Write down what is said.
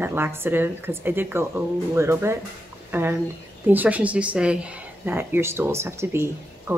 That laxative, because I did go a little bit, and the instructions do say that your stools have to be